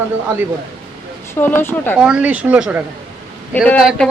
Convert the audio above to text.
আলি border. 1600 টাকা। Only 1600 টাকা। এটা একটা।